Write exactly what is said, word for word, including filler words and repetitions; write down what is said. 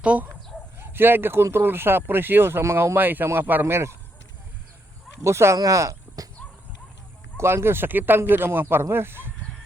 To. Sila ga-control sa presyo sa mga humay, sa mga farmers. Busa nga kuan gyud, sakitan gyud ang mga farmers.